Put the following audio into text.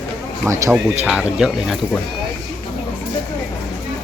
มาเช่าบูชากันเยอะเลยนะทุกคน